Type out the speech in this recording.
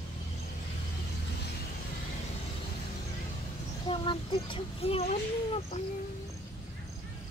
ខ្ញុំបានតិចឈប់ខ្ញុំវិញមក។